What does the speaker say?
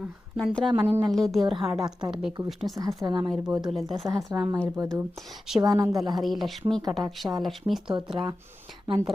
ನಂತರ ಮನೆಯಲ್ಲಿ ದೇವರ ಹಾಡು ಹಾಕ್ತಾ ಇರಬೇಕು. ವಿಷ್ಣು ಸಹಸ್ರನಾಮ ಇರ್ಬೋದು, ಲಲಿತಾ ಸಹಸ್ರನಾಮ ಇರ್ಬೋದು, ಶಿವಾನಂದ ಲಹರಿ, ಲಕ್ಷ್ಮೀ ಕಟಾಕ್ಷ, ಲಕ್ಷ್ಮೀ ಸ್ತೋತ್ರ, ನಂತರ.